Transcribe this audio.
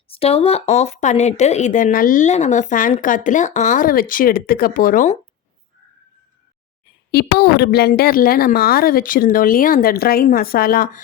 ஸ்டவ்வை ஆஃப் பண்ணிவிட்டு இதை நல்லா நம்ம ஃபேன் காற்றுல ஆற வச்சு எடுத்துக்க போகிறோம். இப்போ ஒரு பிளெண்டரில் நம்ம ஆற வச்சுருந்தோம் இல்லையா அந்த ட்ரை மசாலா,